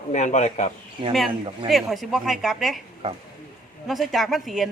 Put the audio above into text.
แม่นบ่ได้กลับ แม่น แม่นดอกแม่น เลขข่อยสิบ่ใครกลับเด้ ครับ นอกจากมันสิ